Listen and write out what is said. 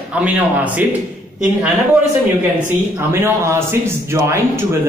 Amino acid. In anabolism, you can see amino acids joined together.